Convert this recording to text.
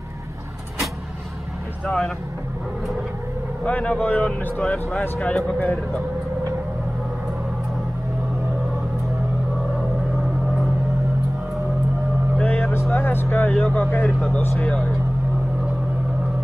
Ei sitä aina voi onnistua edes läheskään joka kerta. Ei edes läheskään joka kerta tosiaan.